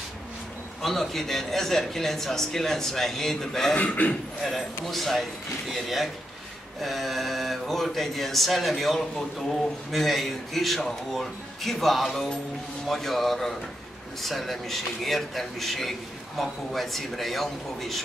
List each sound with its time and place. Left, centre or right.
0.8 s a man's voice: centre
3.8 s a man's voice: left
4.5 s a man's voice: centre